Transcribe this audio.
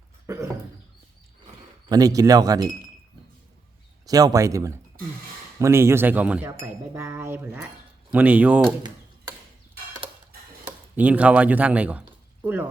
วันนี้กินแล้วก็ดิเที่ยวไปติบัดนี้ มื้อนี้อยู่ไสก่อนมื้อนี้ เที่ยวไปบ๊ายบายพุ่นละ มื้อนี้อยู่ ได้ยินข่าวว่าอยู่ทางใดก่อน อุหล